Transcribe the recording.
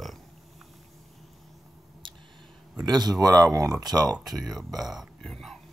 But this is what I want to talk to you about, you know.